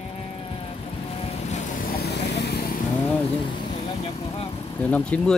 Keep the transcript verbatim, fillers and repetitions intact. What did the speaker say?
Đó, từ năm chín mươi.